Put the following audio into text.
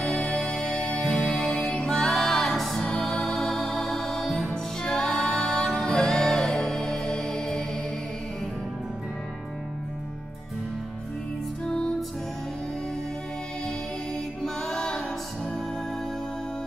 Take my sunshine away. Please don't take my sunshine.